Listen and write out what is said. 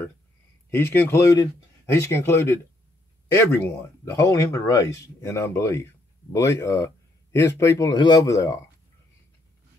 He's concluded everyone, the whole human race, in unbelief. His people, whoever they are.